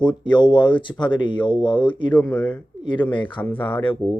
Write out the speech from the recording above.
곧 여호와의 지파들이 여호와의 이름에 감사하려고.